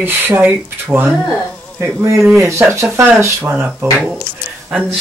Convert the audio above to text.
Shaped one. Yeah. It really is. That's the first one I bought. And the